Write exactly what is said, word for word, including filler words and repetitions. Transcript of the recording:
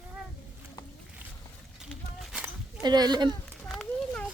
Erelim.